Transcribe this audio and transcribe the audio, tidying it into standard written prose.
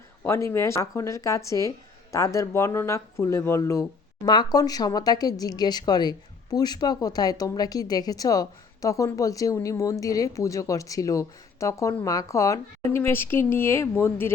অনিমেষ মাখনের কাছে তাদের বর্ণনা খুলে বলল। মাখন সমতাকে জিজ্ঞেস করে, পুষ্পা কোথায়, তোমরা কি দেখেছ? তখন বলছে উনি মন্দিরে পুজো করছিল। তখন মাখন অনিমেষকে নিয়ে মন্দিরে।